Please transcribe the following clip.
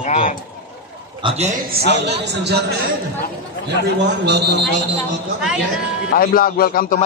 Okay, so ladies and gentlemen, everyone, welcome, welcome, welcome again. Hi vlog, welcome to my